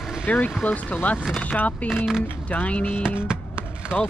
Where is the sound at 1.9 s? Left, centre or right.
Centre.